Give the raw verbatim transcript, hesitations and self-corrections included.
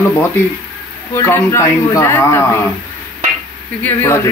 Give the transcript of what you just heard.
बहुत ही कम टाइम का, हाँ, क्योंकि अभी।